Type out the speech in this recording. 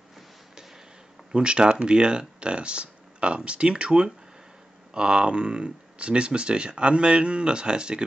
Nun starten wir das Steam-Tool. Zunächst müsst ihr euch anmelden, das heißt, ihr